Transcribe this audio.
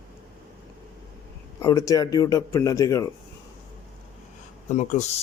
അവിടുത്തെ അടിയുടെ പിണരുകൾ നമുക്ക്.